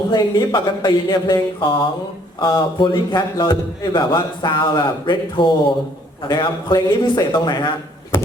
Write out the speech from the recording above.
เพลงนี้ปกติเนี่ยเพลงของPolycat เราจะได้แบบว่า sound แบบเรโทรนะครับเพลงนี้พิเศษตรงไหนฮะ?